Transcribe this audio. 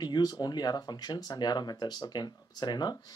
To use only arrow functions and arrow methods. Okay, సరేనా?